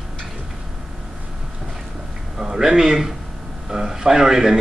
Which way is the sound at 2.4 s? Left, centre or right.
Centre.